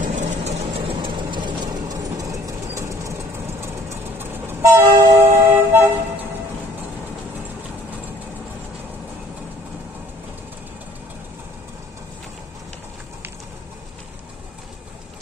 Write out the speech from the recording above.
(no speech)